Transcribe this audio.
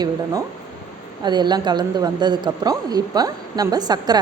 விடணும். அது எல்லாம் கலந்து வந்ததுக்கப்புறம் இப்போ நம்ம சர்க்கரை.